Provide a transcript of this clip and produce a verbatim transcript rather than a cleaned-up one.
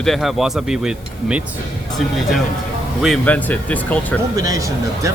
Do they have wasabi with meat? Simply don't. We invented this culture. Combination of.